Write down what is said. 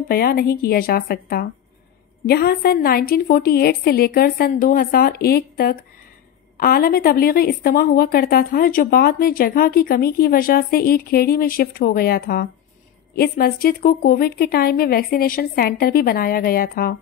बयां नहीं किया जा सकता। यहाँ सन 1948 से लेकर सन 2001 तक आलम तबलीगी इज्तिमा हुआ करता था, जो बाद में जगह की कमी की वजह से ईटखेड़ी में शिफ्ट हो गया था। इस मस्जिद को कोविड के टाइम में वैक्सीनेशन सेंटर भी बनाया गया था।